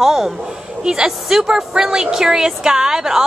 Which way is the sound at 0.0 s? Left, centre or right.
Centre.